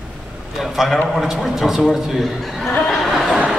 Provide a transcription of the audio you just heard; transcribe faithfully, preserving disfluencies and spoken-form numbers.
Yeah. Find out what it's worth to him. What's it worth to you?